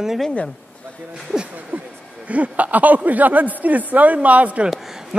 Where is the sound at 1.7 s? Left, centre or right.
Right.